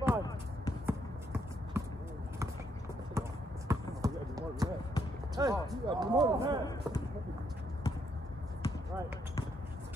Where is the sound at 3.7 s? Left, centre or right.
Centre.